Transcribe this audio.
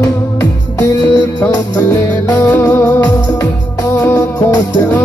दिल थाम लेना, आंखों से।